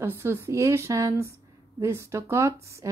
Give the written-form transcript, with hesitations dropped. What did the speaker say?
Associations with the gods.